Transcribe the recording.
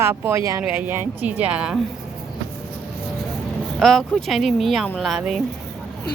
အပေါ်ယံတွေအရမ်းကြည့်ကြတာ။အခုချိန်ထိမီးရောင်မလာသေး။